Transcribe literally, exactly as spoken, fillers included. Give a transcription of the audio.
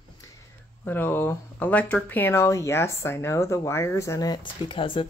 Little electric panel. Yes, I know the wires in it because it's